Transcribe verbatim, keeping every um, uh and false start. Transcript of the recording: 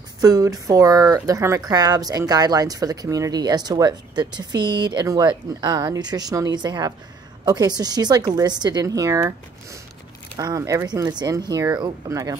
Food for the hermit crabs and guidelines for the community as to what the, to feed and what uh, nutritional needs they have. Okay, so she's like listed in here. Um, everything that's in here. Oh, I'm not gonna.